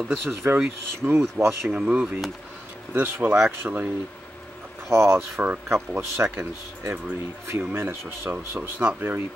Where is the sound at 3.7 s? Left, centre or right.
Right.